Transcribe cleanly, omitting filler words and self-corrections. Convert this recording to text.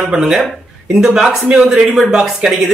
பண்ணுங்க. இந்த பாக்ஸுமே வந்து ரெடிமேட் பாக்ஸ் கிடைக்குது.